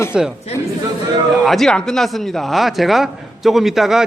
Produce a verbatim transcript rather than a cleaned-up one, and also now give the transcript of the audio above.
재밌었어요? 아직 안 끝났습니다. 제가 조금 있다가.